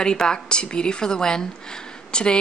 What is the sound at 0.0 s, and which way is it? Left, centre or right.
Speech, centre.